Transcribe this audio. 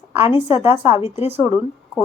आणि सदा सावित्री सोडून.